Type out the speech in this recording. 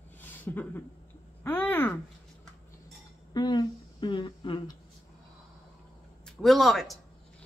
We love it.